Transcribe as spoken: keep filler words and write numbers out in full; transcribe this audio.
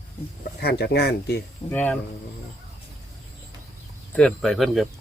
ประธานจัดงานติ แม่น เตือนไปเพิ่นก็